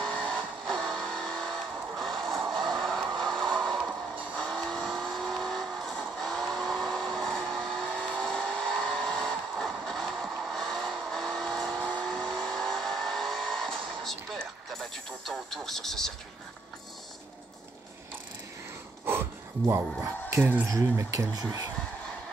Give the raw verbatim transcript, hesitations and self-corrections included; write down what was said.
Super, t'as battu ton temps au tour sur ce circuit. Waouh, quel jeu, mais quel jeu.